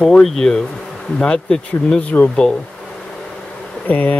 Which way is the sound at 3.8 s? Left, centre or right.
Left.